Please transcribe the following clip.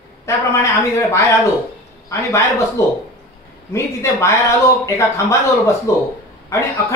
त्याप्रमाणे आम्ही तिकडे बाहेर आलो आणि बाहेर बसलो. मी तिथे बाहेर आलो, एका खांबाजवळ बसलो आणि.